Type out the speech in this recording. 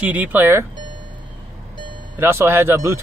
CD player. It also has a Bluetooth.